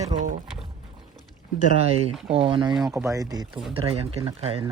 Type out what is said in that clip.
Pero dry kung ano yung kabayo dito. Dry ang kinakain.